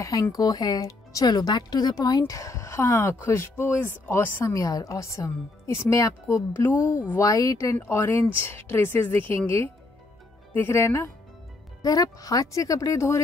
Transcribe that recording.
हैंको है। चलो back to the point. हाँ, खुशबू is awesome यार, ऑसम। इसमें आपको blue, white and orange traces दिखेंगे, दिख रहे हैं ना? अगर आप हाथ से कपड़े धो रहे